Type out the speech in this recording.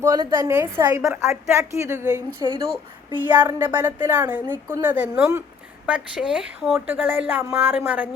അതുപോലെ തന്നെ cyber attack ചെയ്യുകയും ചെയ്തു. PR-ന്റെ ബലത്തിലാണ് നിൽക്കുന്നതെന്നും പക്ഷേ വോട്ടുകളെല്ലാം മാറി മറഞ്ഞു.